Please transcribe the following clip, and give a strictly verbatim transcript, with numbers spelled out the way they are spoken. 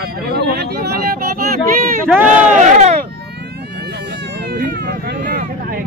वाले बाबा की जय।